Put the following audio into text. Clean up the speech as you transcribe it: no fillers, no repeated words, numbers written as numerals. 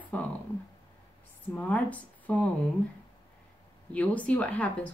Foam. Smartfoam. You will see what happens.